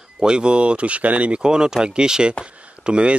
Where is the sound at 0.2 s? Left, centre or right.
Centre.